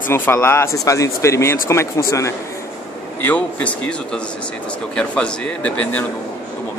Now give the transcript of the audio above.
Vão falar, vocês fazem experimentos, como é que funciona? Eu pesquiso todas as receitas que eu quero fazer, dependendo do momento.